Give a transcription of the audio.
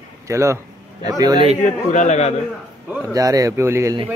चलो, हैप्पी होली। पूरा लगा दो। अब जा रहे हैं हैप्पी होली खेलने।